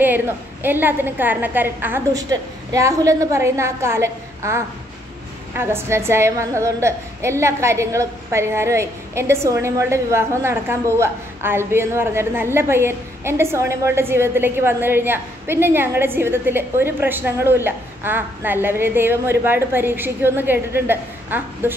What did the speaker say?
ആയിരുന്നു. എല്ലാത്തിനും കാരണക്കാരൻ ആ ദുഷ്ടൻ രാഹുൽ എന്ന് പറയുന്ന ആ കാലൻ. ആ അഗസ്റ്റിനച്ചായം വന്നതുകൊണ്ട് എല്ലാ കാര്യങ്ങളും പരിഹാരമായി. എന്റെ സോണിമോളുടെ വിവാഹം നടക്കാൻ പോവുക. ആൽബി എന്ന് പറഞ്ഞൊരു നല്ല പയ്യൻ എന്റെ സോണിമോളുടെ ജീവിതത്തിലേക്ക് വന്നു കഴിഞ്ഞാൽ പിന്നെ ഞങ്ങളുടെ ജീവിതത്തിൽ ഒരു പ്രശ്നങ്ങളുമില്ല. ആ നല്ലവരെ ദൈവം ഒരുപാട് പരീക്ഷിക്കുമെന്ന് കേട്ടിട്ടുണ്ട്. ആ.